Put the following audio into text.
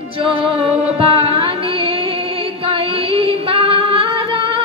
जो बाने।